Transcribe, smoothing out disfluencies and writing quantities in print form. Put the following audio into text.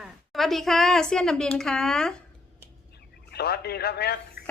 สวัสดีค่ะเซียนน้ำดินค่ะ สวัสดีครับแอด